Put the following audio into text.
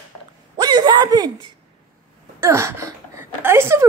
What just happened? Ugh, I suffer.